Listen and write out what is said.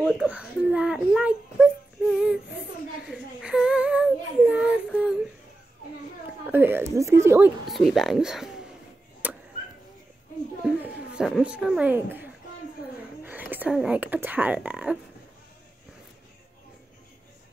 Look a lot like Christmas. How wonderful. Okay, guys, this gives you like sweet bangs. So I'm just gonna like a tie.